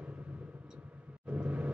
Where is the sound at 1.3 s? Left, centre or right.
Right.